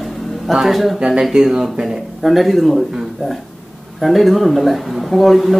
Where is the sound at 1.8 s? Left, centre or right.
Centre.